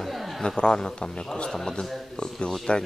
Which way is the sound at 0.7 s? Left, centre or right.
Left.